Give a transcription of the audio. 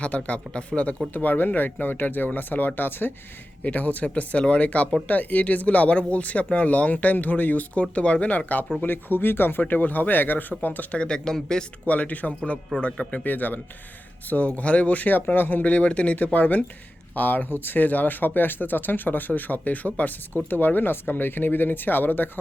হাতার কাপড়টা ফুল হাতা করতে পারবেন। রাইট now এটার যে ওড়না সালোয়ারটা আছে, এটা হচ্ছে আপনার সালোয়ারের কাপড়টা। এই ড্রেসগুলো আবারও বলছি, আপনারা লং টাইম ধরে ইউজ করতে পারবেন আর কাপড়গুলি খুবই কমফোর্টেবল হবে। 1150 টাকাতে একদম বেস্ট কোয়ালিটি সম্পূর্ণ প্রোডাক্ট আপনি পেয়ে যাবেন। সো ঘরে বসে আপনারা হোম ডেলিভারিতে নিতে পারবেন। আর হচ্ছে যারা শপে আসতে চাচ্ছেন, সরাসরি শপে এসেও পারচেস করতে পারবেন। আজকে আমরা এখানে বিদায় নিচ্ছি, আবারও দেখা।